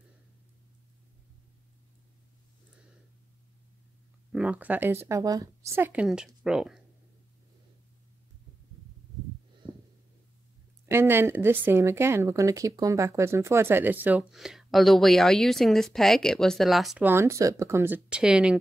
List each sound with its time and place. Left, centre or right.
4.3 s speech: centre
9.6 s heart sounds: centre
10.9 s speech: centre